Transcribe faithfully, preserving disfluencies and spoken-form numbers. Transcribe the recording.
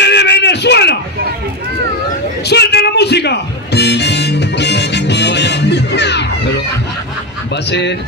De Venezuela. ¡Suelta la música! Pero va a ser.